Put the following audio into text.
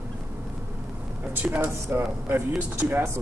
I have two paths. I've used two paths.